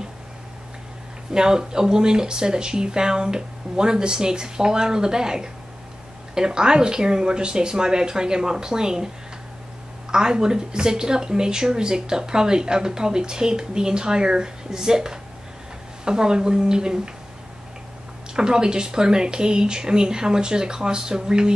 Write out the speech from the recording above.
Now, a woman said that she found one of the snakes fall out of the bag. And if I was carrying a bunch of snakes in my bag trying to get them on a plane, I would have zipped it up and made sure it was zipped up. I would probably tape the entire zip. I probably wouldn't even, I'd probably just put them in a cage. I mean, how much does it cost to really